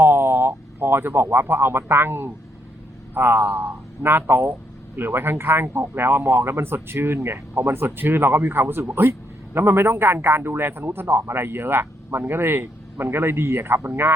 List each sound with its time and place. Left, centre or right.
0.0 s speech: right